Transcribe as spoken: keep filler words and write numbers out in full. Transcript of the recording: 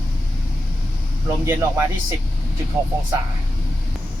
ลมเย็นออกมาที่ สิบจุดหก องศา